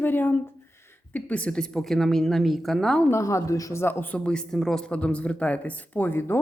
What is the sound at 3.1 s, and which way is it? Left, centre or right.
Speech, left.